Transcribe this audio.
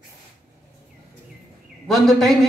ಒಂದು ಟೈಮ್.